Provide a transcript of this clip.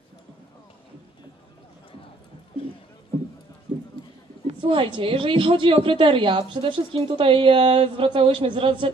Słuchajcie, jeżeli chodzi o kryteria, przede wszystkim tutaj zwracałyśmy,